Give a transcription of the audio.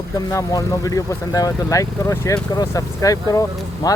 તમને આ મોલનો વિડીયો પસંદ આવે તો લાઈક કરો, શેર કરો, સબસ્ક્રાઈબ કરો.